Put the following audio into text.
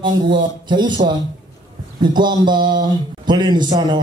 Wangu wa taifa ni kwamba Poleni sana.